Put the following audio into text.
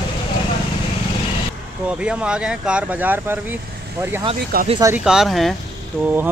तो अभी हम आ गए हैं कार बाज़ार पर भी, और यहाँ भी काफ़ी सारी कार हैं। तो।